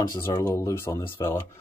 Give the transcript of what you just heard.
Balances are a little loose on this fella.